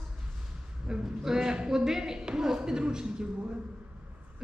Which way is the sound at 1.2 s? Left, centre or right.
Centre.